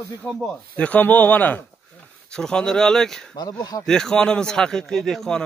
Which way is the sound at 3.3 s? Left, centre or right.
Left.